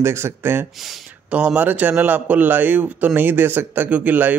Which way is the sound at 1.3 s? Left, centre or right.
Right.